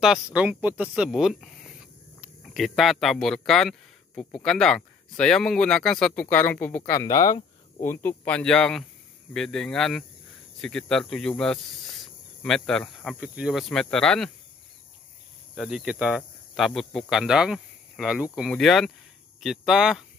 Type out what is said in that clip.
Atas rumput tersebut kita taburkan pupuk kandang. Saya menggunakan satu karung pupuk kandang untuk panjang bedengan sekitar 17 meter, hampir 17 meteran. Jadi kita tabur pupuk kandang, lalu kemudian kita